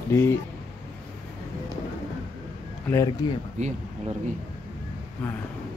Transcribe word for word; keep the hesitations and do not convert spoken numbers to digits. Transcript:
Di Alergi ya, Pak? Iya, alergi. Nah.